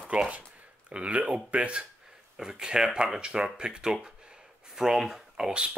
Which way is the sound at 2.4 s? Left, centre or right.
Centre.